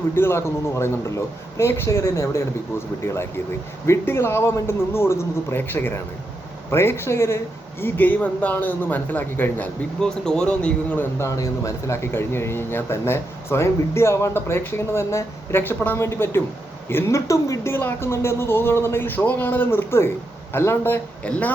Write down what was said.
വിഡ്ഢികളാക്കുന്നു എന്ന് പറയുന്നുണ്ടല്ലോ. പ്രേക്ഷകരെ എവിടെയാണ് ബിഗ് ബോസ് വിഡ്ഢികളാക്കിയത്? വിഡ്ഢികളാവാൻ വേണ്ടി നിന്നു കൊടുക്കുന്നത് പ്രേക്ഷകരാണ്. പ്രേക്ഷകർ ഈ ഗെയിം എന്താണ് എന്ന് മനസ്സിലാക്കി കഴിഞ്ഞാൽ, ബിഗ് ബോസിന്റെ ഓരോ നീക്കങ്ങളും എന്താണ് എന്ന് മനസ്സിലാക്കി കഴിഞ്ഞാൽ തന്നെ സ്വയം വിഡ്ഢിയാവാണ്ട പ്രേക്ഷകന് തന്നെ രക്ഷപ്പെടാൻ വേണ്ടി പറ്റും. എന്നിട്ടും വിഡ്ഢികളാക്കുന്നുണ്ട് എന്ന് തോന്നുകയാണെന്നുണ്ടെങ്കിൽ ഷോ കാണാതെ നിർത്ത്. അല്ലാണ്ട് എല്ലാ